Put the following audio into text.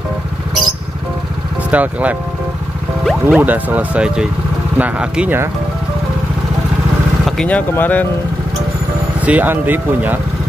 Setel klep. Udah selesai cuy. Nah, akinya kemarin si Andri punya.